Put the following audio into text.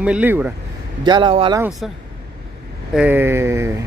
Libras. Ya la balanza.